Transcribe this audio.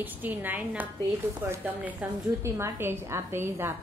69ના page ઉપર તમને સમજૂતી માટે જ આ પેજ.